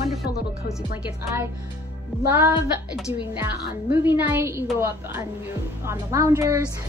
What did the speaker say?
Wonderful little cozy blankets. I love doing that on movie night. You go up on the loungers.